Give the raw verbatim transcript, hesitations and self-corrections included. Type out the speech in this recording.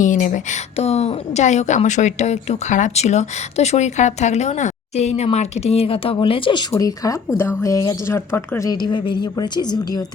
নিয়ে নেবে। তো যাই হোক, আমার শরীরটাও একটু খারাপ ছিল, তো শরীর খারাপ থাকলেও না, যেই না মার্কেটিংয়ের কথা বলেছে শরীর খারাপ উধাও হয়ে গেছে। ঝটপট করে রেডি হয়ে বেরিয়ে পড়েছি জুডিওতে।